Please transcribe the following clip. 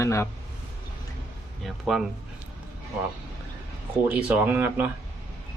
นะครับ เนี่ยพวม ออก คู่ที่สองนะครับเนาะ